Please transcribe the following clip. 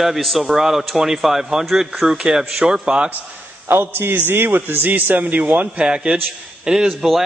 Chevy Silverado 2500 Crew Cab Short Box LTZ with the Z71 package, and it is black.